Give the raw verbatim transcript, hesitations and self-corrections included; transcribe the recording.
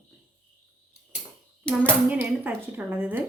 നമ്മളിങ്ങനെയാണ് തയ്ച്ചിട്ടുള്ളത് ഇത്.